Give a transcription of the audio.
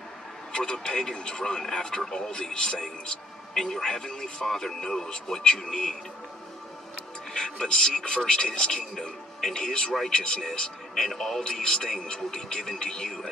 For the pagans run after all these things, and your heavenly Father knows what you need. But seek first his kingdom and his righteousness, and all these things will be given to you.